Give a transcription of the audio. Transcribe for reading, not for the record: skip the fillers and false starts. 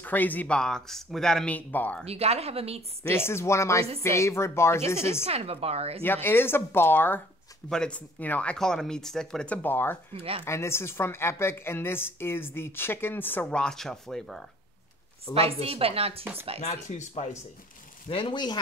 Crazy box without a meat bar. You got to have a meat stick. This is one of my favorite bars. I guess it is kind of a bar, isn't it? Yep, it is a bar, but it's, you know, I call it a meat stick, but it's a bar. Yeah. And this is from Epic, and this is the chicken sriracha flavor. Spicy, but not too spicy. Not too spicy. Then we